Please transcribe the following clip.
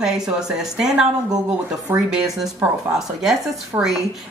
Page. So it says stand out on Google with a free business profile. So yes, it's free.